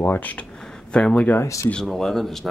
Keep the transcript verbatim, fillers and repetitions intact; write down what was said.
Watched Family Guy season eleven is now.